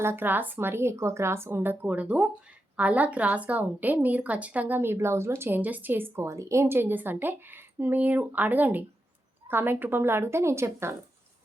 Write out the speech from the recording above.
అలా క్రాస్, మరీ ఎక్కువ క్రాస్ ఉండకూడదు. అలా క్రాస్గా ఉంటే మీరు ఖచ్చితంగా మీ బ్లౌజ్లో చేంజెస్ చేసుకోవాలి. ఏం చేంజెస్ అంటే మీరు అడగండి, కామెంట్ రూపంలో అడిగితే నేను చెప్తాను.